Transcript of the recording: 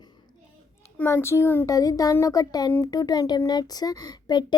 మంచిగా ఉంటుంది. దాన్ని ఒక 10 to 20 minutes పెట్టి.